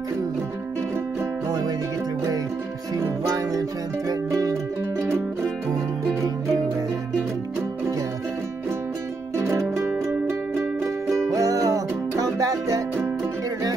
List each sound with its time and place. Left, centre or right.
4.1 s music: right
9.4 s music: right